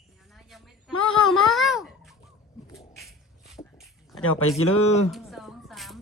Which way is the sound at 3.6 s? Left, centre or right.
Left.